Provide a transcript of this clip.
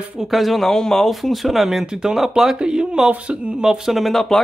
Ocasionar um mau funcionamento então na placa, e um mau funcionamento da placa.